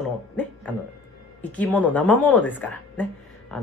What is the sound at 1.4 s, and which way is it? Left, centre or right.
Speech, centre.